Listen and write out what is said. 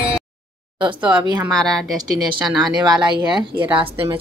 दोस्तों अभी हमारा डेस्टिनेशन आने वाला ही है, ये रास्ते में।